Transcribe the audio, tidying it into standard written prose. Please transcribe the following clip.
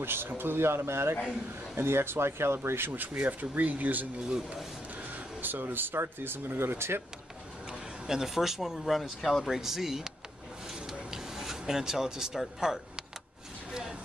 Which is completely automatic, and the XY calibration, which we have to read using the loupe. So to start these, I'm going to go to tip, and the first one we run is calibrate Z, and then tell it to start part.